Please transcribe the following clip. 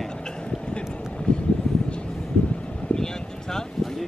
मियाँ अंजुम साहब।